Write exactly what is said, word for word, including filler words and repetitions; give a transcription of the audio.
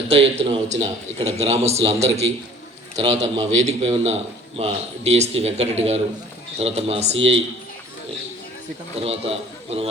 పెద్ద ఎత్తున వచ్చిన ఇక్కడ గ్రామస్తులందరికీ, తర్వాత మా వేదికపై ఉన్న మా డిఎస్పి వెంకటరెడ్డి గారు, తర్వాత మా సిఐ, తర్వాత మన.